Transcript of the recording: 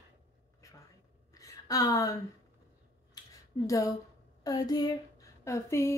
Try. Doe, a deer, a fish.